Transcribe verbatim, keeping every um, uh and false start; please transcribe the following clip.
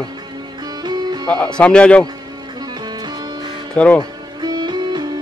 आ, सामने आ जाओ, करो।